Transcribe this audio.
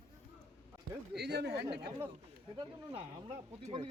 এই যে আমি হ্যান্ডিক্যাপ। সেটার জন্য না, আমরা প্রতিবন্ধী।